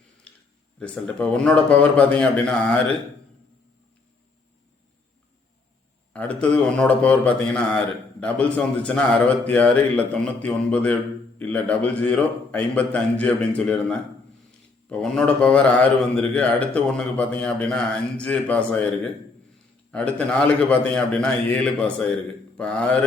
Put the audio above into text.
Result. இப்போ ஒன்னோட power பார்த்தீங்க அப்படின்னா 6. அடுத்தது ஒன்னோட பவர் பார்த்தீங்கன்னா 6. டபுள்ஸ் வந்துச்சுன்னா 66, இல்லை 99, இல்லை 00 55 அப்படின்னு சொல்லியிருந்தேன். இப்போ ஒன்னோட பவர் 6 வந்திருக்கு. அடுத்து ஒன்றுக்கு பார்த்தீங்க அப்படின்னா 5 பாஸ் ஆகிருக்கு. அடுத்து 4க்கு பார்த்தீங்க அப்படின்னா 7 பாஸ் ஆகிருக்கு. இப்போ 6.